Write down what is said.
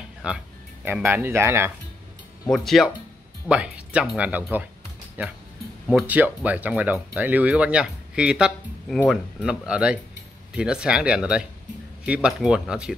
Hả? Em bán với giá là 1.700.000 đồng thôi nha. 1.700.000 đồng. Đấy, lưu ý các bác nha. Khi tắt nguồn ở đây thì nó sáng đèn ở đây, khi bật nguồn nó chỉ.